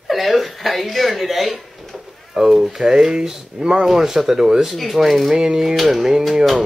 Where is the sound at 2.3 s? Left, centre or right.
Centre.